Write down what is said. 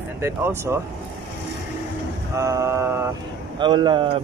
And then also, I will